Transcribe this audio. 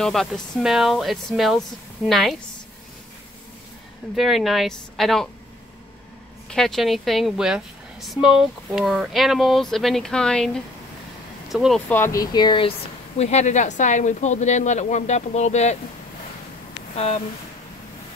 About the smell, it smells nice. Very nice. I don't catch anything with smoke or animals of any kind. It's a little foggy here as we had it outside and we pulled it in, let it warmed up a little bit.